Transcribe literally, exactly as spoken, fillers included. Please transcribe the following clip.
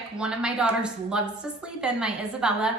One of my daughters loves to sleep in, my Isabella.